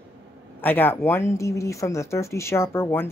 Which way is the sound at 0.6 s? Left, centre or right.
Centre.